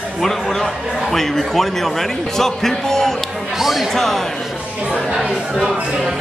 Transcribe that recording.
Wait, you recording me already? What's up, people? Party time!